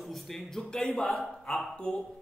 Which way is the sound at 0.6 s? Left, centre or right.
Centre.